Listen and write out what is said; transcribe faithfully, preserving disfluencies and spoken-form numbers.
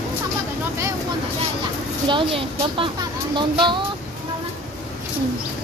Đó gì, đó ba, đó đó. Ừ.